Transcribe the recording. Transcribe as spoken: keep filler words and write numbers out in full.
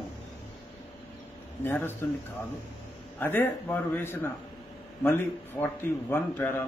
నేరస్తుని కాదు. అదే వారు వేసిన మళ్ళీ ఫార్టీ వన్ పేరా.